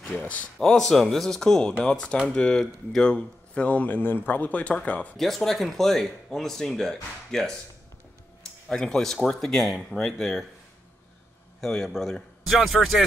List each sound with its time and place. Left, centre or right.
0.6 s speech: centre
5.1 s speech: centre
8.6 s speech: centre
11.6 s speech: centre